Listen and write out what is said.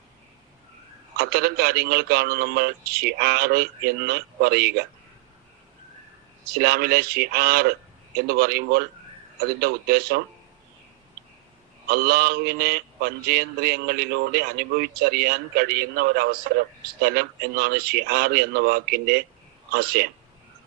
അത്തരം കാര്യങ്ങൾക്കാണ് നമ്മൾ ഷിആർ എന്ന് പറയുക. ഇസ്ലാമിലെ ഷിആർ എന്ന് പറയുമ്പോൾ അതിന്റെ ഉദ്ദേശം അള്ളാഹുവിനെ പഞ്ചേന്ദ്രിയങ്ങളിലൂടെ അനുഭവിച്ചറിയാൻ കഴിയുന്ന ഒരവസരം, സ്ഥലം എന്നാണ് ഷിആർ എന്ന വാക്കിന്റെ ആശയം.